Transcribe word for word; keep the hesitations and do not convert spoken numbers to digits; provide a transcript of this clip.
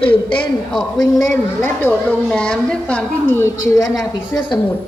ตื่นเต้นออกวิ่งเล่นและโดดลงน้ำด้วยความที่มีเชื้อนางผีเสื้อสมุทร